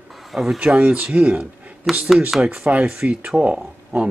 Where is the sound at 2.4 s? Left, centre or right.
Right.